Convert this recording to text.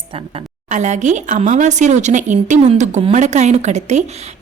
అలాగే అమావాస్య రోజున ఇంటి ముందు గుమ్మడికాయను కడితే